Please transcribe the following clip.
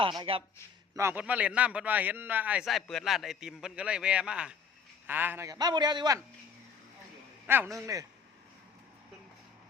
นะครับน้องเพิ่นมาเล่นน้ำเพิ่นว่าเห็นว่าไอ้ไส้เปิดร้านไอติมเพิ่นก็เลยแวะมา หานะครับมาผู้เดียวสิวัน อ้าวหนึ่งนี่